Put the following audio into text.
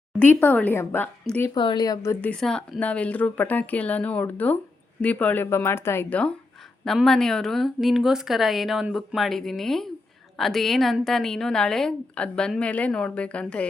ದೀಪಾವಳಿ ಹಬ್ಬ. ದೀಪಾವಳಿ ಹಬ್ಬದ ದಿವಸ ನಾವೆಲ್ಲರೂ ಪಟಾಕಿ ಎಲ್ಲನೂ ಹೊಡೆದು ದೀಪಾವಳಿ ಹಬ್ಬ ಮಾಡ್ತಾಯಿದ್ದೋ. ನಮ್ಮ ಮನೆಯವರು ನಿನಗೋಸ್ಕರ ಏನೋ ಒಂದು ಬುಕ್ ಮಾಡಿದ್ದೀನಿ, ಅದು ಏನಂತ ನೀನು ನಾಳೆ ಅದು ಬಂದಮೇಲೆ ನೋಡಬೇಕಂತ.